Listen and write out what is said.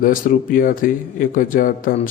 10 રૂપિયાથી 1300.